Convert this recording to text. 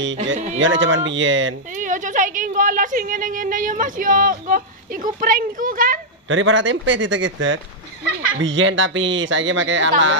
Ya nek jaman biyen. Iya, cok saiki nggo alas sing ngene-ngene ya Mas yo. Nggo iku prank iku kan. Daripada tempe didek-idek. Biyen tapi saiki make alas.